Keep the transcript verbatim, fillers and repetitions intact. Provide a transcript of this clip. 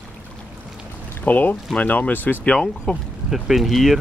Hallo, mein Name ist Swiss Bianco. Ich bin hier.